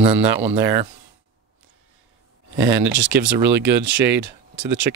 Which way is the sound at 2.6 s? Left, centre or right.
Right.